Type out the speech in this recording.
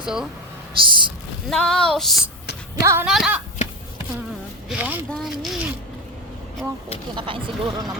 So, shh! No! Shh! No, no, no! Di ba? Ang dami. Ewan ko, kinakain siguro ng